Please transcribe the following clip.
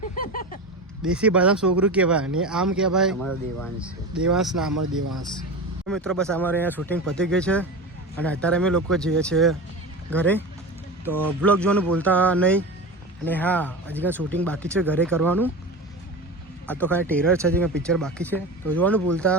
દેશી ભાષામાં છોકરું કહેવાય ને આમ કહેવાય. અમારો દેવાંશ છે. દેવાંશ ના, અમારો દેવાંશ. મિત્રો, બસ અમારે અહીંયા શૂટિંગ પતી ગઈ છે અને અત્યારે અમે લોકો જઈએ છીએ ઘરે. તો બ્લોગ જોવાનું ભૂલતા નહીં. અને હા, હજી કંઈ શૂટિંગ બાકી છે ઘરે કરવાનું. આ તો ખાલી ટેલર છે, હજી કંઈ પિક્ચર બાકી છે, તો જોવાનું ભૂલતા.